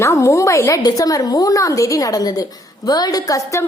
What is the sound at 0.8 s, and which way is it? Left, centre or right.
A woman's voice, left.